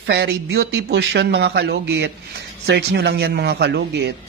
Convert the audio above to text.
Fairy Beauty Potion, mga kalugit. Search nyo lang yan, mga kalugit.